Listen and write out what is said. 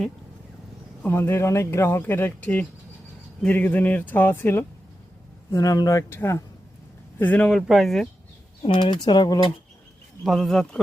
আমাদের অনেক গ্রাহকের একটি দীর্ঘদিনের চাওয়া ছিল যেন আমরা একটা রিজনেবল প্রাইসে ওনার চারাগুলো বাজারজাত।